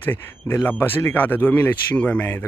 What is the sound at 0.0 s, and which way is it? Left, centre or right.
Speech, left.